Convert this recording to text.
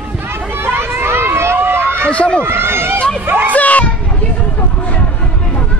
Vai, Samu! Sì!